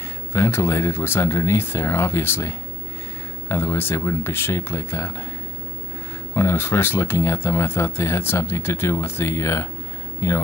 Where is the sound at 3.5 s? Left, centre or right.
Left.